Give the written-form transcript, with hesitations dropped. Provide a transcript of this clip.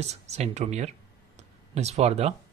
Centromere is for the